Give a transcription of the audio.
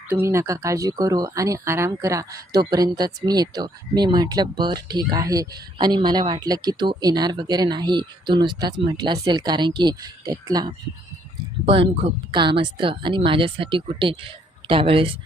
तुम्ही नका काळजी करू आणि आराम करा, तोपर्यंतच मी येतो. मी म्हटलं, बरं ठीक आहे. आणि मला वाटलं की तो येणार वगैरे नाही, तो नुसताच म्हटलं असेल, कारण की त्यातला पण खूप काम असतं आणि माझ्यासाठी कुठे त्यावेळेस.